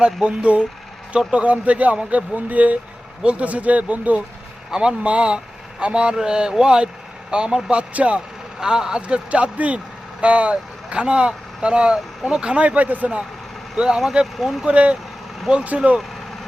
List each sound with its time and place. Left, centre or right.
0.0 s speech: centre
4.7 s speech: centre
8.6 s speech: centre; by 13.1 s right
13.7 s speech: centre
14.7 s speech: right